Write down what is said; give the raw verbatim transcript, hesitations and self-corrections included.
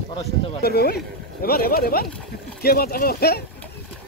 করবে ওই এবার এবার এবার কে বাঁচাবে?